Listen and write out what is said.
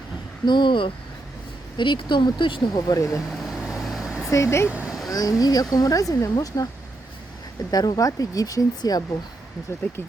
Ну, рік тому точно говорили. Цей день ні в якому разі не можна дарувати дівчинці або за такі.